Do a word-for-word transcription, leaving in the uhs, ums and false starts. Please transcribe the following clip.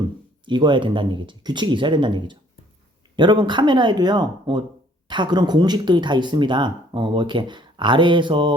이거야 된다는 얘기지. 규칙이 있어야 된다는 얘기죠. 여러분, 카메라에도요, 어, 다 그런 공식들이 다 있습니다. 어, 뭐 이렇게 아래에서.